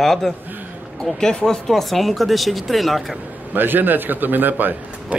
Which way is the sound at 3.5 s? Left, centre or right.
Right.